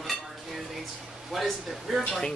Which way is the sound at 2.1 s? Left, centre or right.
Centre.